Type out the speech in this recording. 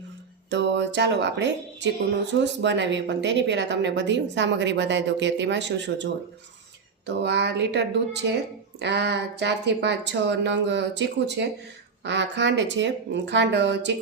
તો ચાલો આપણે ચીકુનું જ્યુસ બનાવીએ, પણ તેની પહેલાં તમને બધી સામગ્રી બતાવી દઉં કે તેમાં શું શું જોઈએ. તો આ લીટર દૂધ છે, આ 4થી 5 6 નંગ ચીકુ છે, આ ખાંડ છે, ખાંડ ચીકુ.